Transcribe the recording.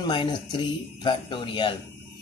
Minus 3 factorial.